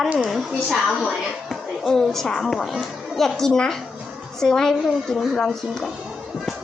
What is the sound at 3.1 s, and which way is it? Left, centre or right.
A woman's voice, centre.